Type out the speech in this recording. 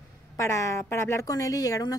Para hablar con él y llegar a una